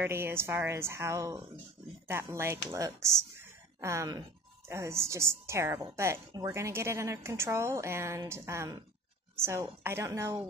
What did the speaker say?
As far as how that leg looks. It was just terrible, but we're going to get it under control. And so I don't know.